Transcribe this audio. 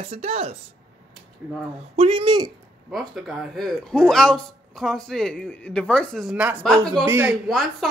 Yes, it does. No. What do you mean? Busta got hit. Who else can't say it? The verse is not supposed to be one song.